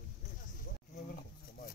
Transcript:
Vrhunsko, majke.